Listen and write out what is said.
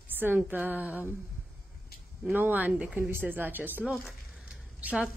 Sunt 9 ani de când visez la acest loc, 7.